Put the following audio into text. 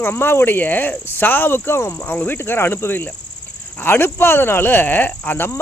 அம்மாவுடைய சாவுக்கு அவங்க வீட்டுக்காரர் அனுப்பவே இல்லை. அனுப்பாதனால அந்த அம்மா.